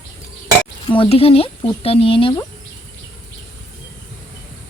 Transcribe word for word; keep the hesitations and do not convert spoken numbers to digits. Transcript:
মধ্যিখানে পুরটা নিয়ে নেব।